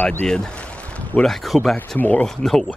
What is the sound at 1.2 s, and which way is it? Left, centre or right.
Speech, centre.